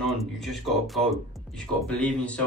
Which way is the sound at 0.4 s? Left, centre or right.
Centre.